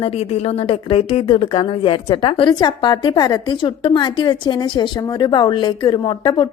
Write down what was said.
രീതിയിലൊന്ന് ഡെക്കറേറ്റ് ചെയ്തെടുക്കാന്ന് വിചാരിച്ചിട്ടാ. ഒരു ചപ്പാത്തി പരത്തി ചുട്ട് മാറ്റി വെച്ചതിന് ശേഷം ഒരു ബൗളിലേക്ക് ഒരു മുട്ട.